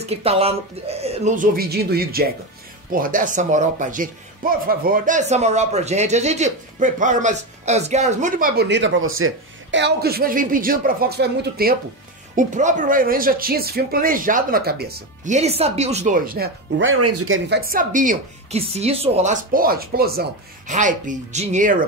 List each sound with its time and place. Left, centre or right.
0.0 s speech: right